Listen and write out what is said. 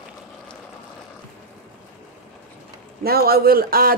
Now I will add